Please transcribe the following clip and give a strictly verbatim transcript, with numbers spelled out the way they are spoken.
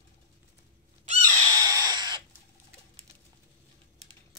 (no speech)